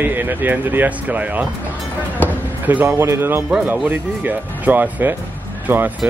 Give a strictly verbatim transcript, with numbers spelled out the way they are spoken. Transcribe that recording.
At the end of the escalator because I wanted an umbrella. What did you get? Dry fit, dry fit.